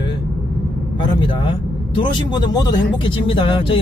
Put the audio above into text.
바랍니다. 들어오신 분은 모두 다 행복해집니다. 저희.